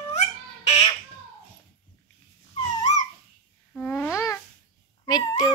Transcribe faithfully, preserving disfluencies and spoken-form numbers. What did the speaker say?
Mittu.